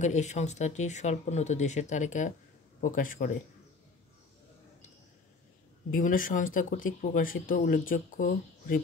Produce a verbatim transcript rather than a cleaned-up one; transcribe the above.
এই সংস্থাটি স্বল্পোন্নত দেশের তালিকা প্রকাশ করে। বিভিন্ন সংস্থা কর্তৃক প্রকাশিত উল্লেখযোগ্য।